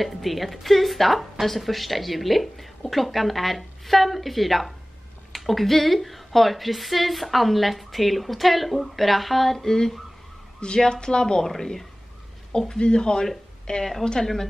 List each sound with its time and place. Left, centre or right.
0.0 s a woman's voice: centre
10.8 s speech: left
11.4 s a woman's voice: centre
12.5 s speech: left
14.2 s a woman's voice: centre